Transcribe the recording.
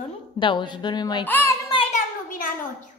Da, o să dormim aici. E, nu mai dăm lumina în ochi.